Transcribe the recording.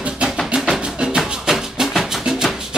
(no speech)